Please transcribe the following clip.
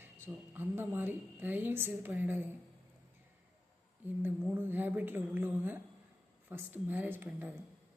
So அந்த மாதிரி தயவு செய்து பண்ணிடாதீங்க. இந்த 3 ஹேபிட்டில் உள்ளவங்க ஃபஸ்ட்டு மேரேஜ் பண்ணிடாதீங்க.